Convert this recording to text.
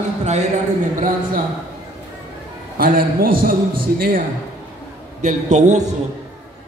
Y traer a remembranza a la hermosa Dulcinea del Toboso.